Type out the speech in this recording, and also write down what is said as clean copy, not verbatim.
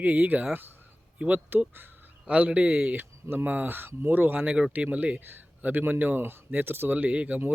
ಈಗ ಇವತ್ತು ಆಲ್ರೆಡಿ ನಮ್ಮ ಮೂರು ಆನೆಗಳು ಟೀಮಲ್ಲಿ ಅಭಿಮನ್ಯು ನೇತೃತ್ವದಲ್ಲಿ ಈಗ ಮೂರು.